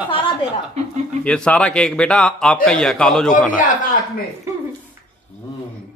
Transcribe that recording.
सारा तेरा। ये सारा केक बेटा आपका ही है, खा लो जो खाना। साथ में।